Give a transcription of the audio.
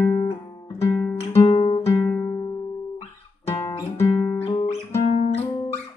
(no speech)